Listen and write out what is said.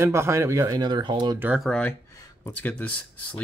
And behind it, we got another holo Darkrai. Let's get this sleeve.